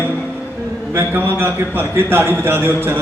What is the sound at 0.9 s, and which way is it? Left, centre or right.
A man's voice, right.